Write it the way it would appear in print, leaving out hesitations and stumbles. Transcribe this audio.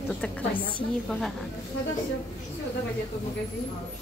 Тут так красиво. Тогда все. Все, давайте я тут в магазине.